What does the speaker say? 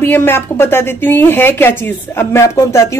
ये मैं आपको बता देती हूँ ये है क्या चीज। अब मैं आपको बताती हूँ।